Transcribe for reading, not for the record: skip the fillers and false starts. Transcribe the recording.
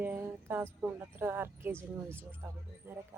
Kaas phone la 30 ar kg ngoi jor ta.